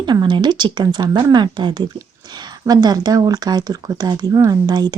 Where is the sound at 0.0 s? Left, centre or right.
Right.